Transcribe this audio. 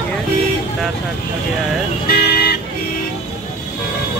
ये तार रखा गया है।